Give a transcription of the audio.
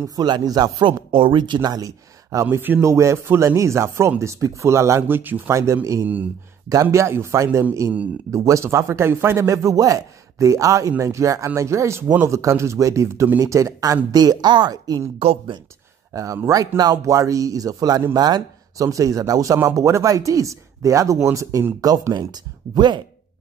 Fulanis are from originally. If you know where Fulanis are from, they speak Fula language. You find them in Gambia, you find them in the west of Africa, you find them everywhere. They are in Nigeria, and Nigeria is one of the countries where they've dominated and they are in government. Right now, Buhari is a Fulani man. Some say he's a Hausa man, but whatever it is, they are the ones in government. Where?